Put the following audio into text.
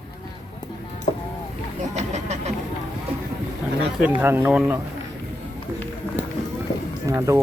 มันไม่ขึ้นทางโน้นหรอก มาดู